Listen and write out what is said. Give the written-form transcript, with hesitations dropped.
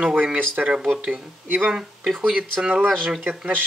Новое место работы, и вам приходится налаживать отношения.